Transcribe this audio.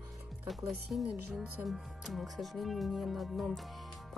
Как лосины, джинсы, к сожалению, ни на одном.